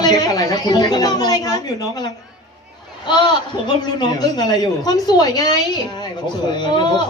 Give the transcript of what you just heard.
เก๊กอะไรครับคุณ ผมกำลัง มองอะไรคะ น้องอยู่น้องกำลัง เออ ผมก็ไม่รู้น้องอึ้งอะไรอยู่ ความสวยไง ใช่ความสวย เขาเขิน เออ